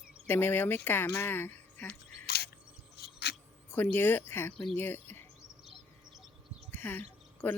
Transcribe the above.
แต่แม่แววไม่กล้ามากค่ะ คนเยอะค่ะ คนเยอะ ค่ะ กด